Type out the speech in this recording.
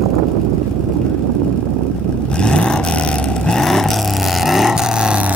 (no speech)